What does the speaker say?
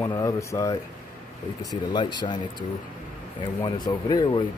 On the other side, where you can see the light shining through, and one is over there where you